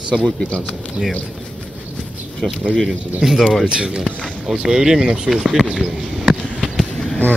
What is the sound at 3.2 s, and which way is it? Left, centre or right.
Speech, centre.